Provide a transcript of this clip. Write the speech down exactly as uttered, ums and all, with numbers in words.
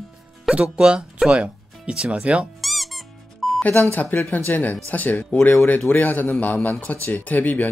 구독과 좋아요 잊지 마세요. 해당 자필 편지에는 사실 오래오래 노래하자는 마음만 컸지 데뷔 몇